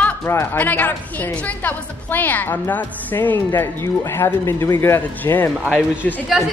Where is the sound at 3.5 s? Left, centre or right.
Left.